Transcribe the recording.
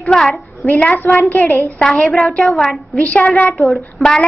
Vilas Wankhede, Sahebrao Chavan, Vishal Rathod, Bala.